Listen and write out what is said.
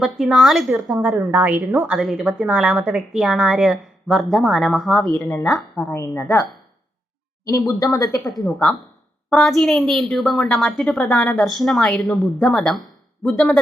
24 തീർത്ഥങ്കരുണ്ടായിരുന്നു. അതിൽ 24-ാമത്തെ വ്യക്തിയാണ് ആര്? വർദ്ധമാന മഹാവീരൻ എന്ന് പറയുന്നത്. ഇനി ബുദ്ധമതത്തെ പറ്റി നോക്കാം. പ്രാചീന ഇന്ത്യയിൽ രൂപം കൊണ്ട മറ്റൊരു പ്രധാന ദർശനമായിരുന്നു ബുദ്ധമതം. ബുദ്ധമത